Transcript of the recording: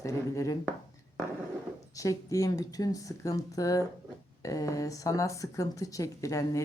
Gösterebilirim. Çektiğim bütün sıkıntı, sana sıkıntı çektirenleri.